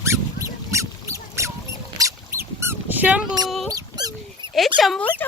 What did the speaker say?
Shambhu, A Shambhu.